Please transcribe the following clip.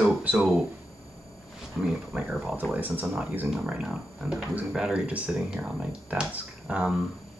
So let me put my AirPods away since I'm not using them right now, and they're losing battery just sitting here on my desk.